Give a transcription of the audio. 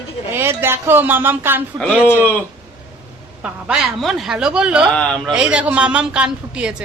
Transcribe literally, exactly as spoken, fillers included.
এ দেখো মামাম কান ফুটিয়েছে। বাবা এমন হ্যালো বললো। হ্যাঁ, আমরা এই দেখো মামাম কান ফুটিয়েছে।